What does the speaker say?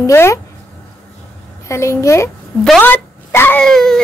डालेंगे बोतल।